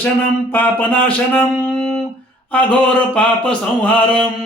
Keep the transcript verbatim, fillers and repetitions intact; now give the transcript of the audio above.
पापनाशनम अघोर पाप संहारम.